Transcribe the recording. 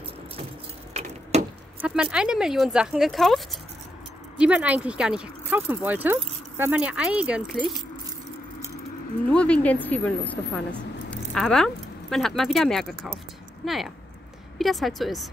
Hat man 1 Million Sachen gekauft, die man eigentlich gar nicht kaufen wollte, weil man ja eigentlich nur wegen den Zwiebeln losgefahren ist. Aber man hat mal wieder mehr gekauft. Naja, wie das halt so ist.